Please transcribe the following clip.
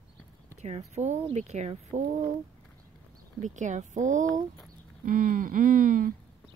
Careful, be careful. Be careful.